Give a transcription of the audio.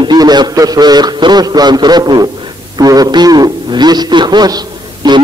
Τι είναι αυτός ο εχθρός του ανθρώπου, του οποίου δυστυχώς η